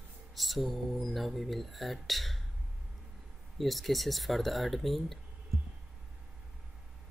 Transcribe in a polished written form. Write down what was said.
So now we will add use cases for the admin.